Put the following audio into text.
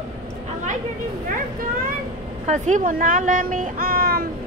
I like your new Nerf gun. Because he will not let me.